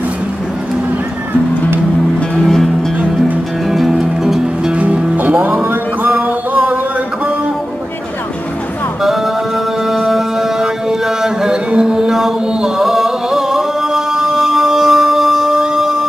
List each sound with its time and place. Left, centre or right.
2.4 s music: centre
3.7 s music: centre
4.7 s music: right
9.8 s music: centre